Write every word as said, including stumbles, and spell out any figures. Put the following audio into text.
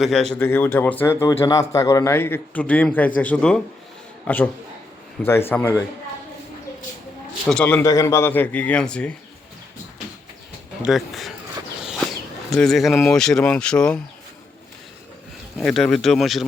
দেখে এসে দেখে উঠে পড়ছে। তো উঠে নাস্তা করে নাই, একটু ডিম খাইছে শুধু। আসো যাই, সামনে যাই। তো চলেন দেখেন বাজার থেকে কী কী আনছি। দেখ যে যেখানে মহিষের মাংস, এটার ভিতরে মহিষের।